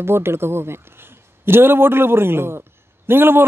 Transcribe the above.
போட்டுகளுக்கு போவேன். இரவில் போட்டில் போகிறீங்களோ? நீங்களும்?